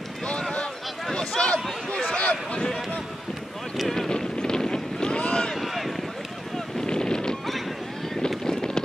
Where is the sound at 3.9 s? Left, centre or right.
Centre.